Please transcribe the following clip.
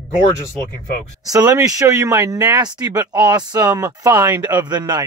Gorgeous looking, folks. So let me show you my nasty but awesome find of the night.